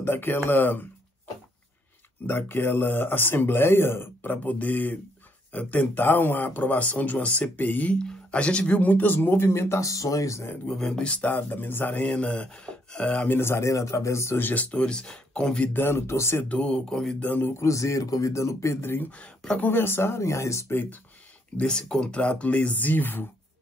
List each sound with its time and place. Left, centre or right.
0.0 s speech: left
2.2 s speech: left
7.9 s speech: centre; by 9.8 s left
9.8 s speech: left
10.7 s speech: centre
13.3 s speech: left
14.4 s speech: left
15.7 s speech: left
16.4 s speech: left
17.2 s speech: left
17.6 s speech: left
20.7 s speech: left
21.5 s speech: centre; by 23.2 s left